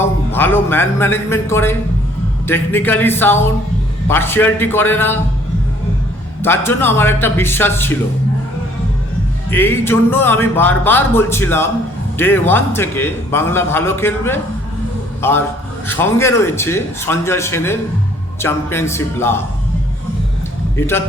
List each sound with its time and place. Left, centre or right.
0.0 s a man's voice: centre
6.4 s a man's voice: centre
9.5 s a man's voice: centre
20.7 s a man's voice: centre